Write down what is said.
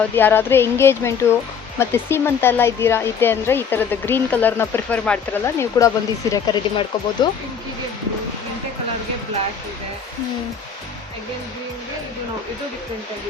ಯಾರಾದರೂ ಎಂಗೇಜ್ಮೆಂಟು ಮತ್ತು ಸೀಮಂತ ಎಲ್ಲ ಇದ್ದೀರಾ ಇದೆ ಅಂದರೆ ಈ ಥರದ ಗ್ರೀನ್ ಕಲರ್ನ ಪ್ರಿಫರ್ ಮಾಡ್ತಾರಲ್ಲ, ನೀವು ಕೂಡ ಬಂದು ಈ ಸೀರೆ ಖರೀದಿ ಮಾಡ್ಕೋಬೋದು. ಪಿಂಕಿಗೆ ಬ್ಲೂ, ಮೆಂತೆ ಕಲರ್ಗೆ ಬ್ಲ್ಯಾಕ್ ಇದೆ. ಅಗೇನ್ ಗ್ರೀನ್ಗೆ ಇದು ಡಿಫ್ರೆಂಟ್ ಆಗಿದೆ.